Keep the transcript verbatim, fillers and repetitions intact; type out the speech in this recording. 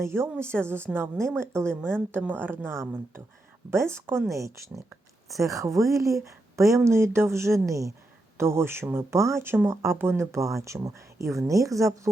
Знайомимося з основними елементами орнаменту. Безконечник – це хвилі певної довжини, того, що ми бачимо або не бачимо, і в них заплутано.